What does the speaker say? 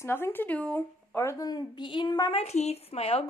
Nothing to do other than be eaten by my teeth, my ugly.